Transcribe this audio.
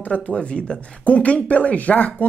A tua vida, com quem pelejar contra